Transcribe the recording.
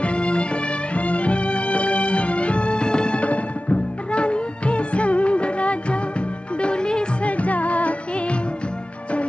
रानी के संग राजा डोली सजा के।